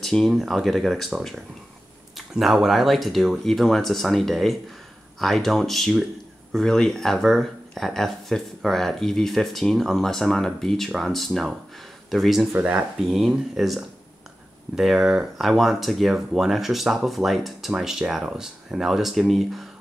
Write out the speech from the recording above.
I'll get a good exposure. Now, what I like to do, even when it's a sunny day, I don't shoot really ever at F5 or at EV15 unless I'm on a beach or on snow. The reason for that being is I want to give one extra stop of light to my shadows, and that'll just give me